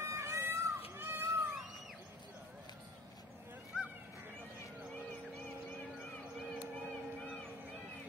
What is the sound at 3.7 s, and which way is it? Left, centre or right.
Honk, centre.